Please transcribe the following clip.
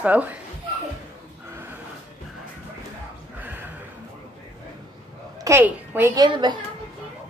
Okay, when you get in the bed.